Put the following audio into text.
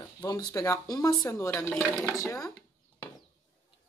Vamos pegar uma cenoura média.